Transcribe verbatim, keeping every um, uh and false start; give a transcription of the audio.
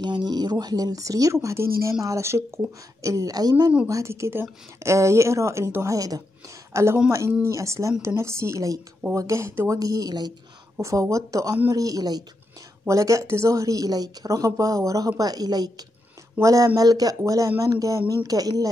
يعني يروح للسرير وبعدين ينام على شقه الأيمن، وبعد كده يقرأ الدعاء ده: اللهم إني أسلمت نفسي إليك، ووجهت وجهي إليك، وفوضت أمري إليك، ولجأت ظهري إليك، رغبة ورهبة إليك، ولا ملجأ ولا منجى منك إلا.